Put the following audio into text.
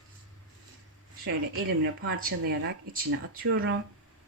Şöyle elimle parçalayarak içine atıyorum.